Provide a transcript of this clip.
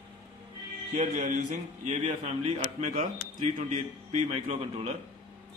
Here we are using AVR family Atmega 328P microcontroller.